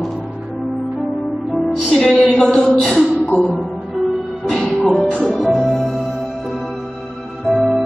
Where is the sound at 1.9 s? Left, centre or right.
Centre.